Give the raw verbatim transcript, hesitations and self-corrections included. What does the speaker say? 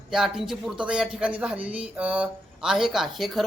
त्या अटींची पूर्तता या ठिकाणी झालेली अ, आहे का हे खरं.